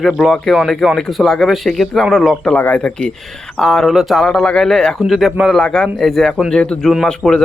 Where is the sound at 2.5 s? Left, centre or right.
Left.